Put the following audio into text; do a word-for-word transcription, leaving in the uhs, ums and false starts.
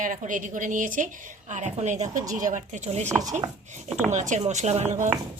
এখন রেডি করে নিয়েছি। আর এখন এই দেখো জিরে বাটতে চলে এসেছি, একটু মাছের মশলা বানাবো।